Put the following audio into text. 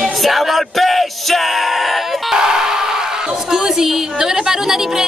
Siamo al pesce! Scusi, dovrei fare una ripresa.